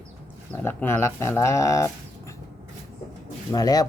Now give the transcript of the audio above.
น่ารักน่ารักน่ารัก มาแล้ว